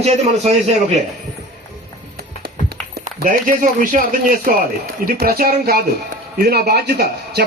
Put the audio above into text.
మన స్వయం సేవకులే. దయచేసి ఒక విషయం అర్థం చేసుకోవాలి, ఇది ప్రచారం కాదు, ఇది నా బాధ్యత.